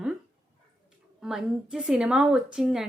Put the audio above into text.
మంచి సినిమా వచ్చిందండి.